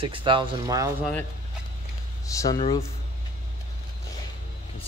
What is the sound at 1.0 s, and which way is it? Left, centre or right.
Speech, centre.